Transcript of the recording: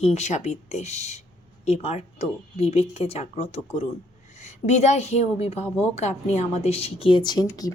হিংসা বিদ্বেষ। এবার তো বিবেককে জাগ্রত করুন। বিদায় হে অভিভাবক, আপনি আমাদের শিখিয়েছেন।